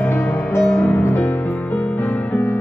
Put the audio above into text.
(no speech)